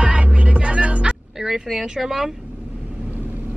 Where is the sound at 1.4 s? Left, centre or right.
Centre.